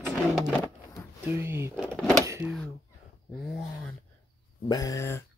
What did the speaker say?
2, 3, 2, 1. Bah.